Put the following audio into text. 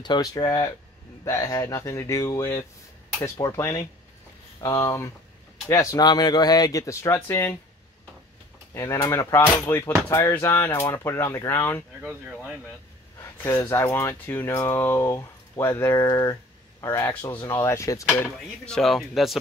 Tow strap that had nothing to do with piss poor planning. Yeah, so now I'm gonna go ahead and get the struts in, and then I'm gonna probably put the tires on. I want to put it on the ground. There goes your alignment. Because I want to know whether our axles and all that shit's good. So that's the